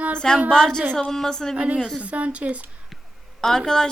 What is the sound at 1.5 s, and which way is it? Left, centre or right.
A woman's voice, right.